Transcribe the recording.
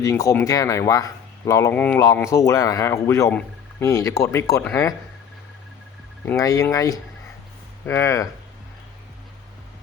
ยิงคมแค่ไหนวะ เราลองสู้แล้วนะฮะคุณผู้ชม นี่จะกดไม่กดฮะ ยังไงยังไง เออ